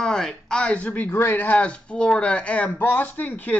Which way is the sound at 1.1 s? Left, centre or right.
Left.